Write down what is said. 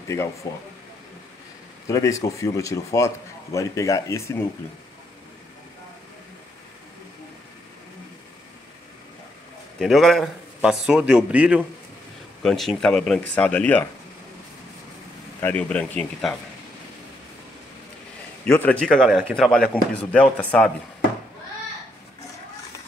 Pegar o foco. Toda vez que eu filmo, eu tiro foto, eu gosto de pegar esse núcleo. Entendeu, galera? Passou, deu brilho. O cantinho que tava branquiçado ali, ó. Cadê o branquinho que tava? E outra dica, galera, quem trabalha com piso Delta sabe.